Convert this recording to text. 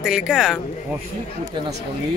Τελικά. Όχι, ούτε ένα σχολείο.